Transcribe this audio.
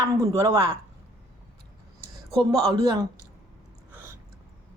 ำพุ้นตั๊วละว่า ขมบ่เอาเรื่อง